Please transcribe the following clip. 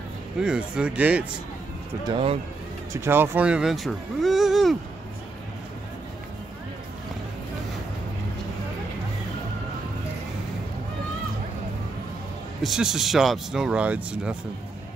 Look at this, the gates. They're down to California Adventure. Woo! It's just the shops, no rides or nothing.